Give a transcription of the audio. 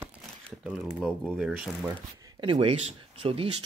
It's got the little logo there somewhere. Anyways, so these